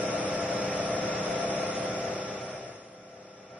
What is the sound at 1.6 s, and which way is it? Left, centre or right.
Vehicle, right.